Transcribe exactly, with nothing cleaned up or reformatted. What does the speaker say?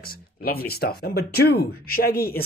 Lovely stuff. Number two, Shaggy is